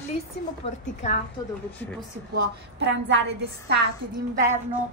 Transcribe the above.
Bellissimo porticato dove tipo si può pranzare d'estate, d'inverno.